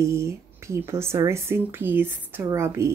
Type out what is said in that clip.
People, so rest in peace to Robbie.